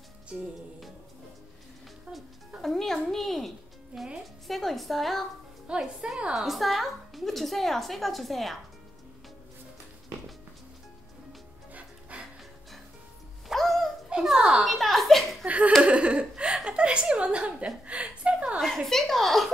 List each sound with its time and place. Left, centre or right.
0.3 s music: right
2.6 s music: centre
4.5 s a woman's voice: centre
5.7 s a woman's voice: centre
6.3 s a woman's voice: centre
11.7 s music: right
13.5 s music: centre
14.2 s a sound: centre
15.4 s laughter: right
15.8 s a sound: right
16.6 s chuckle: right
18.6 s a woman's voice: centre